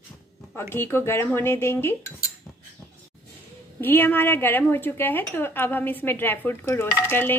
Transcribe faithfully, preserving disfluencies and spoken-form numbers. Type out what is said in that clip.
और घी को गर्म होने देंगे। घी हमारा गर्म हो चुका है, तो अब हम इसमें ड्राई फ्रूट को रोस्ट कर लेंगे।